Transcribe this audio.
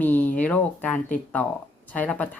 มีโรคการติดต่อใช้รับประท